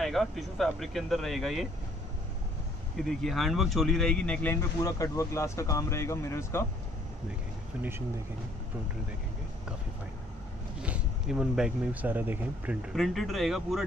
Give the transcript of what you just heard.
आएगा, tissue fabric के अंदर रहेगा ये। ये देखिए हैंडवर्क चोली रहेगी, नेकलाइन पे पूरा cut work glass का काम रहेगा, मिरर्स का। देखेंगे फिनिशिंग देखेंगे, एम्ब्रॉयडरी देखेंगे, काफ़ी फाइन है। इवन बैक में भी सारा देखेंगे प्रिंटेड प्रिंटेड रहेगा पूरा।